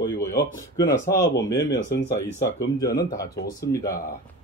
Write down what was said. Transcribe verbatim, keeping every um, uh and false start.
보이고요. 그러나 사업은 매매, 성사, 이사, 금전은 다 좋습니다.